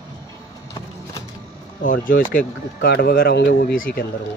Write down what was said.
और जो इसके कार्ड वगैरह होंगे वो भी इसी के अंदर होंगे।